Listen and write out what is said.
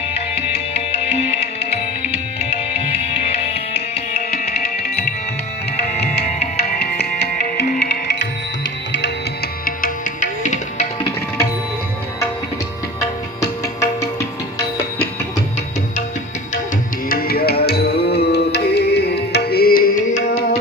আলোকে।